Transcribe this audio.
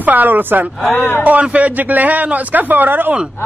Faalulsan oon feejig laheenoo iska foorar un.